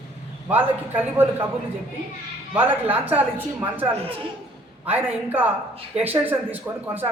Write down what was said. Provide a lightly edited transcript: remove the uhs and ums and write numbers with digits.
వాళ్ళకి కల్లిబోలు కబుర్లు చెప్పి, వాళ్ళకి లంచాలు ఇచ్చి మంచాలు ఇచ్చి ఆయన ఇంకా ఎక్స్టెన్షన్ తీసుకొని.